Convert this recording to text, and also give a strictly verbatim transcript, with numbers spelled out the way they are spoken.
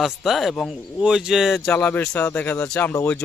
রাস্তা এবং ওই যে জালা বেরসা দেখা যাচ্ছে, আমরা ওই।